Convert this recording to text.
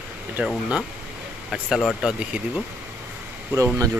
এটার ওড়না আর সালোয়ারটাও দেখিয়ে দিব। পুরো ওড়না জুড়ে।